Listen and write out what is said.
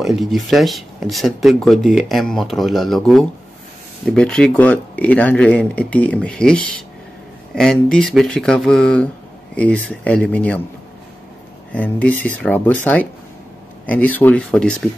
LED flash, and the center got the MMotorola logo. The battery got 880 mAh, and this battery cover is aluminium, and this is rubber side, and this hole is for the speaker.